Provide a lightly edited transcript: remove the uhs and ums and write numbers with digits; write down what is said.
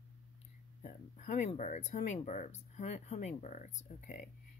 Hummingbirds, hummingbirds, hummingbirds. Okay.